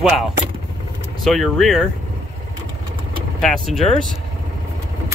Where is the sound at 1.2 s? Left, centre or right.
Centre.